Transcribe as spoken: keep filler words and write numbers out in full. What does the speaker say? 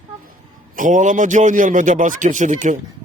Kovalamacı oynayalım hadi başka bir şeydeki.